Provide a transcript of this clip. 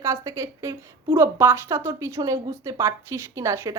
কাছ থেকে সেই পুরো বাসটা তোর পিছনে গুঁজতে পারছিস কিনা সেটা।